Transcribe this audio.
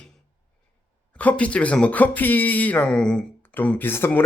커피집에서 뭐 커피랑 좀 비슷한.